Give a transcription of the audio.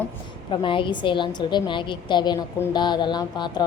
அப்புறம் மேகி செய்யலான்னு சொல்லிட்டு மேகிக்கு தேவையான குண்டா அதெல்லாம் பாத்திரம்.